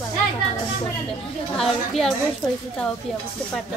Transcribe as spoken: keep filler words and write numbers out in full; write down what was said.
পালন করতে। আর বিয়ার বয়স হয়েছে, তাও বিয়া করতে পারতেছে।